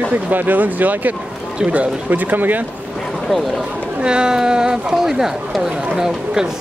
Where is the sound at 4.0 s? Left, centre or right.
Centre.